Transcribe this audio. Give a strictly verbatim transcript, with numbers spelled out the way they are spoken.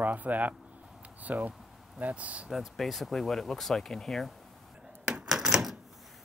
Off that. So that's, that's basically what it looks like in here.